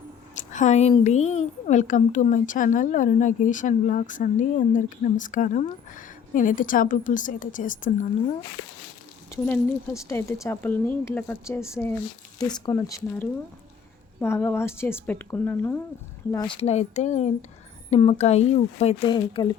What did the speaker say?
Hi అండి, welcome to my channel Aruna Girish and blogs అండి. అందరికీ నమస్కారం. నేనైతే చేపల పులుసు అయితే చేస్తున్నాను. చూడండి, ఫస్ట్ అయితే చేపలని ఇట్లా కట్ చేసి తీసుకొని వచ్చినారు. బాగా వాష్ చేసి పెట్టుకున్నాను. లాస్ట్లో అయితే నిమ్మకాయ ఉప్పు అయితే కలిపి.